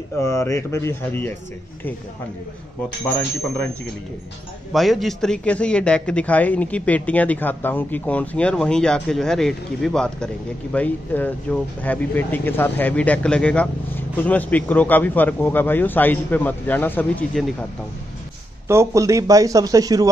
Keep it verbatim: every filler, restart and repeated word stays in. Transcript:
Rate में भी heavy है इससे। ठीक है। हाँ जी, बहुत बारह इंची पंद्रह इंची के लिए। भाइयों जिस तरीके से ये डेक दिखाए, इनकी पेटियां दिखाता हूं कि कौन सी हैं, और वहीं जाके जो है रेट की भी बात करेंगे कि भाई जो हैवी पेटी के साथ हैवी डेक लगेगा उसमें स्पीकरों का भी फर्क होगा। भाइयों साइज पे मत जाना, सभी चीज़ें दिखाता हूँ। तो कुलदीप भाई सबसे शुरुआत।